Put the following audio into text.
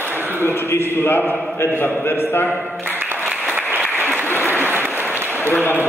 Wysługą 30 lat Edward Werstak, Roman.